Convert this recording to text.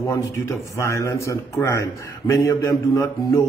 Ones due to violence and crime. Many of them do not know.